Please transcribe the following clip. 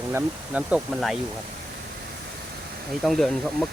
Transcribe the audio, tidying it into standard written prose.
น้ำตกมันไหลอยู่ครับ อันนี้ต้องเดินเมื่อ